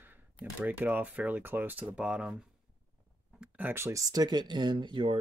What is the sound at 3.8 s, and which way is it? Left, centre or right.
Speech, right.